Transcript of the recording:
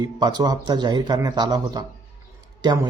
पाचवा हप्ता जाहीर करण्यात आला होता. त्यामुळे.